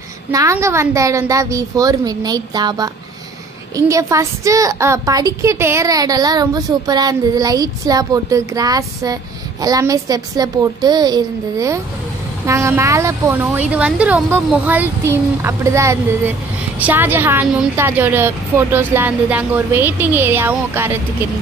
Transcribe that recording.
நாங்கள் வந்த இடம் தான் V4 midnight dhaba. இங்கே ஃபஸ்ட்டு படிக்கட்டு ஏற இடம்லாம் ரொம்ப சூப்பராக இருந்தது. லைட்ஸ்லாம் போட்டு கிராஸு எல்லாமே ஸ்டெப்ஸில் போட்டு இருந்தது. நாங்கள் மேலே போனோம். இது வந்து ரொம்ப முகல் தீம் அப்படி தான் இருந்தது. ஷாஜஹான் மும்தாஜோட ஃபோட்டோஸ்லாம் இருந்தது. அங்கே ஒரு வெயிட்டிங் ஏரியாவும் உட்காரத்துக்கு இருந்தது.